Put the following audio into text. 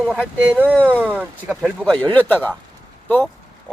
할 때는 지가 밸브가 열렸다가 또